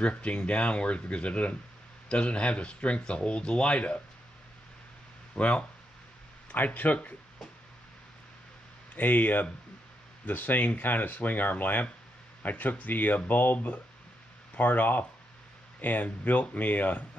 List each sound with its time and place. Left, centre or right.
0.0 s speech: left
5.3 s speech: left
8.9 s speech: left